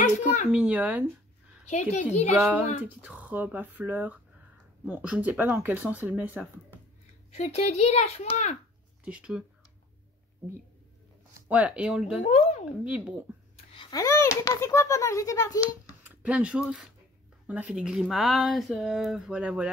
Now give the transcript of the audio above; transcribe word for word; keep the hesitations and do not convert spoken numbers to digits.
Elle est toute mignonne. Tes petites Je te dis, lâche-moi. bas, tes petites robes à fleurs. Bon, je ne sais pas dans quel sens elle met ça. Je te dis, lâche-moi. Tes cheveux. Voilà, et on lui donne biberon. Ah non, il s'est passé quoi pendant que j'étais partie? Plein de choses. On a fait des grimaces, euh, voilà, voilà.